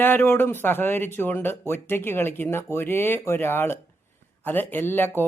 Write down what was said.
എല്ലാവരോടും സഹകരിച്ചുകൊണ്ട് ഒറ്റയ്ക്ക് കളിക്കുന്ന ഒരേ ഒരാൾ, അത് എല്ലാ.